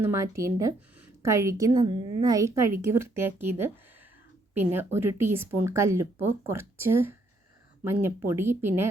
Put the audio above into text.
മാറ്റിയിട്ടുണ്ട്. കഴുകി നന്നായി കഴുകി വൃത്തിയാക്കിയത്. പിന്നെ 1 ടീസ്പൂൺ കല്ലുപ്പ്, കുറച്ച് മഞ്ഞൾപ്പൊടി, പിന്നെ.